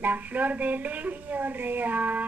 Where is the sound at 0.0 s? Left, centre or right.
Right.